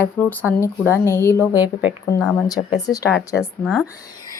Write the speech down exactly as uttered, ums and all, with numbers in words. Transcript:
Fruits అన్నీ కూడా నెయ్యిలో వేపి పెట్టుకుందామని చెప్పేసి స్టార్ట్ చేస్తున్నా.